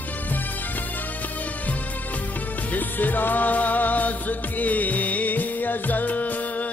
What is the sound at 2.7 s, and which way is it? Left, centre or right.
Music, left.